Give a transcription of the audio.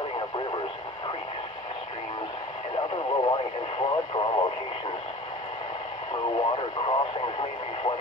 Of rivers, creeks, streams, and other low-lying and flood-prone locations. Low water crossings may be flooded.